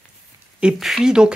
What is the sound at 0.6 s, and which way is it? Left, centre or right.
Speech, centre.